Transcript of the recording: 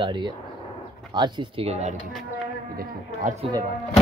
गाड़ी है, हर चीज़ ठीक है गाड़ी की, ये देखें हर चीज़ है गाड़ी।